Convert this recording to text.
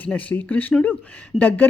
శ్రీకృష్ణుడు దగ్గర.